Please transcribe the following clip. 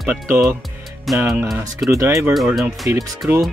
To ng screwdriver or ng Phillips screw.